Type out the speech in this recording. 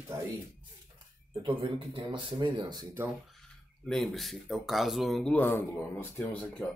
Tá aí, eu estou vendo que tem uma semelhança. Então, lembre-se, é o caso ângulo-ângulo. Nós temos aqui, ó,